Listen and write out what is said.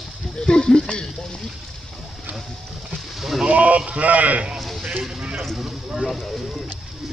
Okay.